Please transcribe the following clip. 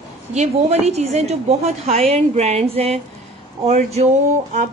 ये वो वाली चीज़ें जो बहुत high and brands हैं और जो आप।